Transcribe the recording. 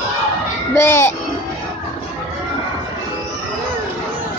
Bleh.